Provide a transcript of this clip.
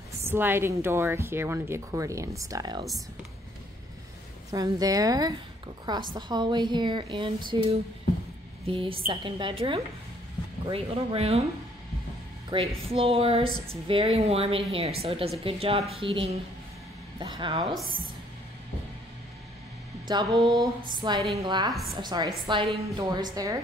Sliding door here, one of the accordion styles. From there, go across the hallway here into the second bedroom. Great little room, great floors. It's very warm in here, so it does a good job heating the house. Double sliding glass, or sorry, sliding doors there.